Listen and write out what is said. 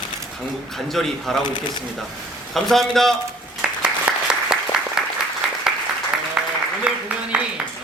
간절히 바라고 있겠습니다. 감사합니다. 오늘 공연이.